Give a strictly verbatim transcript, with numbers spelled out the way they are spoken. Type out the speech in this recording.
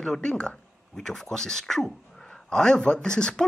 Odinga, which of course is true. However, this is